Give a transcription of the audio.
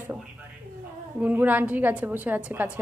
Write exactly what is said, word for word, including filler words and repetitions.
গুনগুন আন্টির কাছে বসে আছে কাছে।